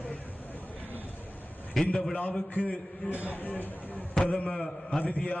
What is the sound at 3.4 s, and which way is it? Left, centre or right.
A man's voice, left.